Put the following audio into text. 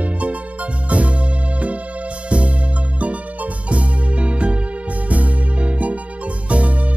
(no speech)